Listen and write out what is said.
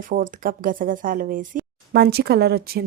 4th cup గసగసాలు వేసి మంచి కలర్ వచ్చేంత.